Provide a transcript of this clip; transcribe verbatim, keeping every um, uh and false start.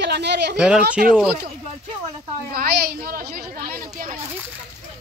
Pero el chivo. Yo al chivo le estaba llamando. Vaya, y no los chuchos también no tienen así.